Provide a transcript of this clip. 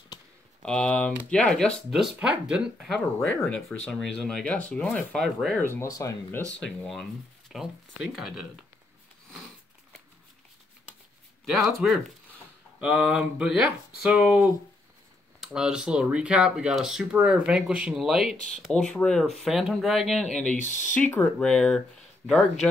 Yeah, I guess this pack didn't have a rare in it for some reason, I guess. We only have 5 rares unless I'm missing one. Don't think I did. Yeah, that's weird. But yeah, so just a little recap. We got a super rare Vanquishing Light, ultra rare Phantom Dragon, and a secret rare Dark